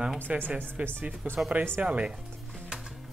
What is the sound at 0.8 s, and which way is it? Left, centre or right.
Speech, right.